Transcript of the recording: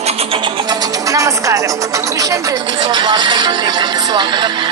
നമസ്കാരം, വിഷൻ 24 വാർത്തകളിലേക്ക് സ്വാഗതം.